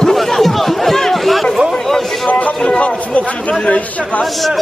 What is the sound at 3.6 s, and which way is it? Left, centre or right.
Chatter, left.